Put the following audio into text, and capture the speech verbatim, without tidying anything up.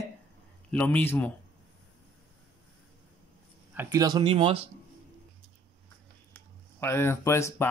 Lo mismo. Aquí los unimos. Después